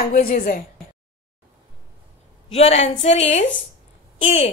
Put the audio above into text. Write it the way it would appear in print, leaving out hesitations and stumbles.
Languages है? Your answer is A.